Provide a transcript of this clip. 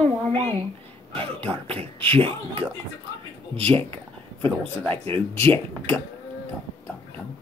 Daddy daughter play Jenga. Jenga. For those that like to do Jenga. Dun, dun, dun.